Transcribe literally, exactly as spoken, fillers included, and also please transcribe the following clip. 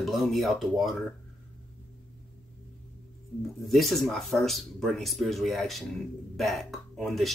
Blow me out the water. This is my first Britney Spears reaction back on this.